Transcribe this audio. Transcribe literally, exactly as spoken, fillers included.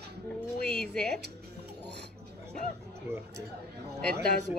Squeeze it. It does work.